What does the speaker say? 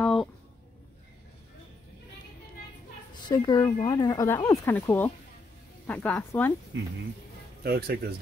Sugar water. Oh, that one's kind of cool. That glass one. Mm-hmm. That looks like those.